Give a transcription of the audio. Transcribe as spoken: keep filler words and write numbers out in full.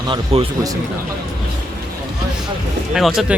변화를 보여주고 있습니다. 아니, 어쨌든.